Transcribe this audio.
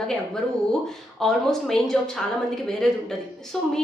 ఎవ్వరూ almost main job చాలా మందికి వేరేది ఉంటుంది. సో మీ